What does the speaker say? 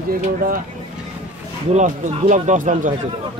যে গরুটা 2 লাখ 10 দাম চাচ্ছে।